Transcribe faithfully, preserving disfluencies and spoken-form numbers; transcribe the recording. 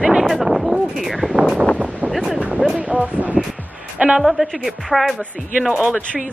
Then it has a pool here. This is really awesome. And I love that you get privacy. You know, all the trees.